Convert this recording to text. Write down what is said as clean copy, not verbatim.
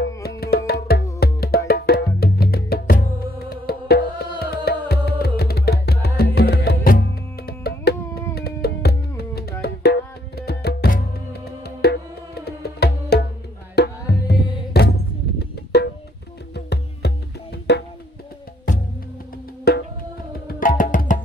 Nuru Baay Faal.